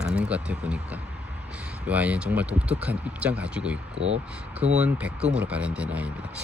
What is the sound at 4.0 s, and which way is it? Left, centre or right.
Speech, right.